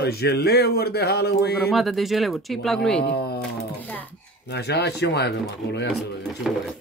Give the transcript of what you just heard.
Jeleuri de Halloween. O grămadă de jeleuri. Ce-i plac lui Edi? Da. Așa, ce mai avem acolo? Ia să vedem ce mai e.